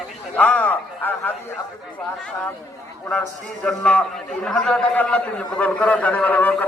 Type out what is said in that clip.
হ্যাঁ, আর হাজি আব্দুল ওয়াহাব সাহেব ওনার স্ত্রীর জন্য 3000 টাকা আল্লাহ তুমি কবুল করো, জানে ভালো।